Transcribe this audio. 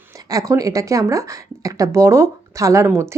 এখন এটাকে আমরা একটা বড় থালার মধ্যে।